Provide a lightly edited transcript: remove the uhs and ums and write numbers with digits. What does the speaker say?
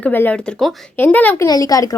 வெல்லம் எடுத்திருக்கோம். எந்த அளவுக்கு நெல்லிக்காய் இருக்கிறோம்.